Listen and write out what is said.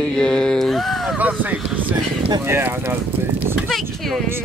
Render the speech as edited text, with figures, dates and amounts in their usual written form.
You. I can't see. Yeah, I know. Thank you.